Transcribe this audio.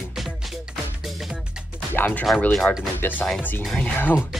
Yeah, I'm trying really hard to make this sciencey right now.